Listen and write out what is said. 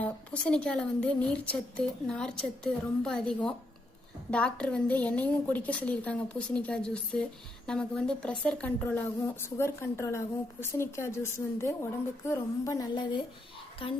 பூசணிக்காயில் வந்து நீர்ச்சத்து நார்ச்சத்து ரொம்ப அதிகம். டாக்டர் வந்து என்னையும் குடிக்க சொல்லியிருக்காங்க பூசணிக்காய் ஜூஸு. நமக்கு வந்து ப்ரெஷர் கண்ட்ரோல் ஆகும், சுகர் கண்ட்ரோல் ஆகும். பூசணிக்காய் ஜூஸ் வந்து உடம்புக்கு ரொம்ப நல்லது. கண்.